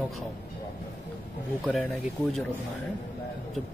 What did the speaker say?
खाओ, भूख रहने की कोई ज़रूरत ना है। जब।